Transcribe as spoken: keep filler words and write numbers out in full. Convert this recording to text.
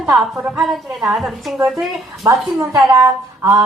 더 앞으로 파란 줄에 나와서 우리 친구들 멋진 눈사람 어,